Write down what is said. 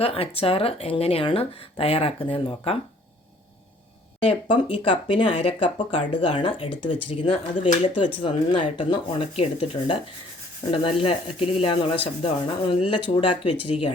അച്ചാർ എങ്ങനെയാണ് തയ്യാറാക്കുന്നതെന്ന് നോക്കാം. ഇപ്പം ഈ കപ്പിന് അര കപ്പ് കടുകാണ് എടുത്ത് വെച്ചിരിക്കുന്നത്. അത് വെയിലത്ത് വെച്ച് നന്നായിട്ടൊന്ന് ഉണക്കിയെടുത്തിട്ടുണ്ട്. നല്ല കിലുകിലാന്നുള്ള ശബ്ദമാണ്. നല്ല ചൂടാക്കി വെച്ചിരിക്കുകയാണ്.